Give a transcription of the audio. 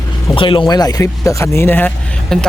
ผมเคยลงไว้หลายคลิปแต่คันนี้นะฮะเป็น